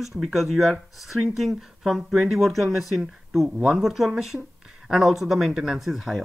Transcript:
because you are shrinking from 20 virtual machine to one virtual machine, and also the maintenance is higher.